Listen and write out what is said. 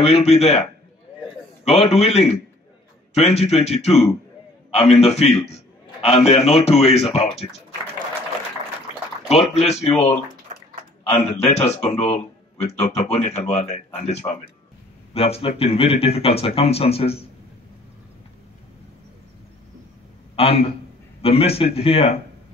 Will be there. God willing, 2022, I'm in the field, and there are no two ways about it. God bless you all, and let us condole with Dr. Boni Khalwale and his family. They have slept in very difficult circumstances. And the message here